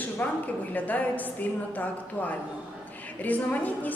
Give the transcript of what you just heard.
Вишиванки виглядають стильно та актуально. Різноманітність.